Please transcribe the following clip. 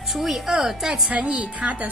除以2，再乘以它的。